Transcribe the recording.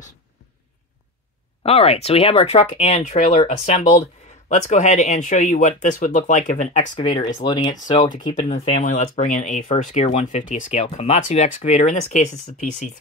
Alright, so we have our truck and trailer assembled. Let's go ahead and show you what this would look like if an excavator is loading it. So to keep it in the family, let's bring in a First Gear 150 scale Komatsu excavator. In this case, it's the PC.